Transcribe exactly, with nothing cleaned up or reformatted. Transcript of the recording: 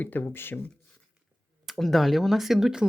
В общем. Далі у нас ідуть.